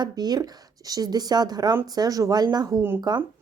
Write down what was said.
Набір 60 грам, це жувальна гумка.